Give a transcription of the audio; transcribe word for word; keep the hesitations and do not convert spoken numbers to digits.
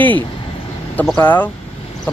Tabakaw.